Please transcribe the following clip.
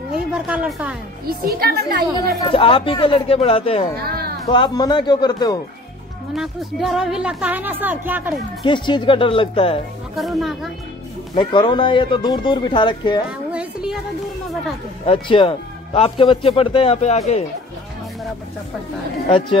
वही बड़का लड़का है, इसी का लड़का ही है। अच्छा, आप ही के लड़के पढ़ाते हैं? हाँ। तो आप मना क्यों करते हो? मना कुछ डर भी लगता है ना सर, क्या करेंगे? किस चीज का डर लगता है? कोरोना का। नहीं, कोरोना ये तो दूर दूर बिठा रखे हैं। हाँ, वो इसलिए तो दूर में बैठाते हैं। अच्छा, तो आपके बच्चे पढ़ते हैं यहाँ पे आके? हाँ, मेरा बच्चा पढ़ता है। अच्छा।